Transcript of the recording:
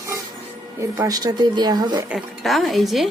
এর পাশটাতেই দেওয়া হবে একটা, এই যে।